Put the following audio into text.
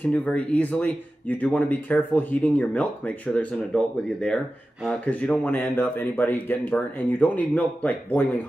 Can do very easily. You do want to be careful heating your milk. Make sure there's an adult with you there because you don't want to end up anybody getting burnt, and you don't need milk like boiling.